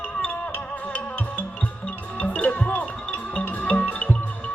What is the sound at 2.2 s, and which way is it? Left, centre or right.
Music, left.